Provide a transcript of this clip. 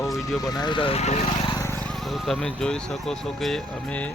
Video બનાવી રહ્યો હતો. તો તમે જોઈ શકો છો કે અમે.